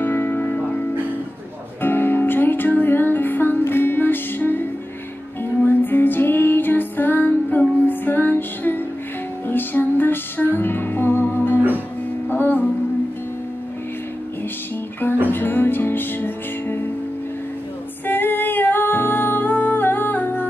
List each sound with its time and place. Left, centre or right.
0.0 s music: left
1.8 s music: left
5.7 s music: left
15.3 s music: left
18.0 s music: left